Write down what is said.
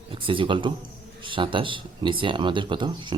X is equal to 27, নিচে আমাদের কত?